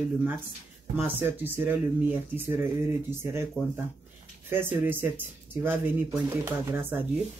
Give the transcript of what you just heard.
Le max. Ma soeur, tu serais le meilleur, tu serais heureux, tu serais content. Fais cette recette, tu vas venir pointer par grâce à Dieu.